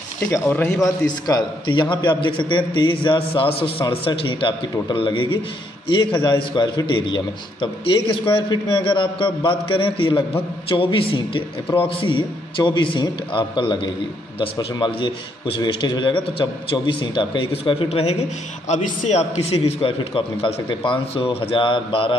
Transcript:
ठीक है। और रही बात इसका, तो यहाँ पे आप देख सकते हैं 23,767 ईंट आपकी टोटल लगेगी 1000 square feet area में। तब एक स्क्वायर फीट में अगर आपका बात करें तो ये लगभग 24 ईंट, अप्रॉक्सी 24 ईंट आपका लगेगी। 10% मान लीजिए कुछ वेस्टेज हो जाएगा तो 24 ईंट आपका एक स्क्वायर फीट रहेगी। अब इससे आप किसी भी स्क्वायर फीट को आप निकाल सकते हैं, 500, 1000, 12।